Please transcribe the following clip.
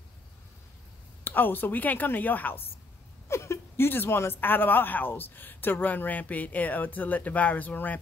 Oh, so we can't come to your house. You just want us out of our house to run rampant, to let the virus run rampant.